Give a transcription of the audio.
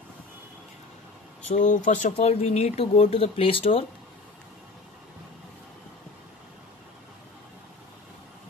So first of all, we need to go to the Play Store.